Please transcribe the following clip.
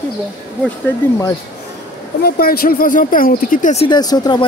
Que bom, gostei demais. Ô, meu pai, deixa eu lhe fazer uma pergunta. Que tecido é esse seu trabalho?